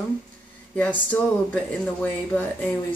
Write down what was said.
Yeah, still a little bit in the way, but anyways.